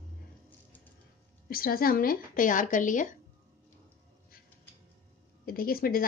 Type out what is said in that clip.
इस तरह से हमने तैयार कर लिया। ये देखिए इसमें डिज़ाइन।